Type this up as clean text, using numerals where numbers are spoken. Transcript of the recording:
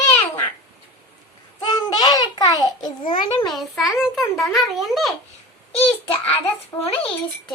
തേങ്ങ, 2 ഏലക്കായ. ഇതിനുവേണ്ടി മേസാ നിങ്ങൾക്ക് എന്താണെന്ന് അറിയണ്ടേ? ഈസ്റ്റ്, അര സ്പൂണ് ഈസ്റ്റ്.